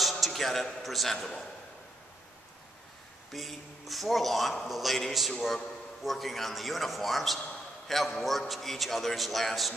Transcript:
To get it presentable. Before long, the ladies who are working on the uniforms have worked each other's last